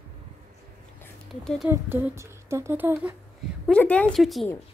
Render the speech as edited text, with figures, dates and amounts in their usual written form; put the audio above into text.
Where's the dance routine?